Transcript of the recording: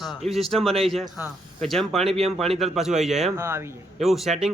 એવી સિસ્ટમ બનાવી છે કે જેમ પાણી પીએ એમ પાણી તરત પાછું આવી જાય એમ? હા, આવી જાય. એવું સેટિંગ.